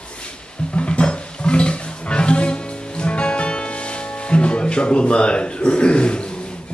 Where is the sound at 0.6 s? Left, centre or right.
Left.